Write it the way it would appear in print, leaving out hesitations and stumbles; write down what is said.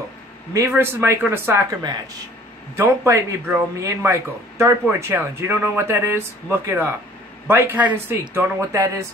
Me versus Michael in a soccer match. Don't bite me, bro. Me and Michael. Dartboard challenge. You don't know what that is? Look it up. Bike hide and seek. Don't know what that is?